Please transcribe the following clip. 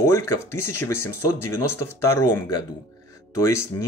Только в 1892 году, то есть не